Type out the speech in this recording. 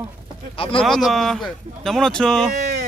মামা কেমন আছো?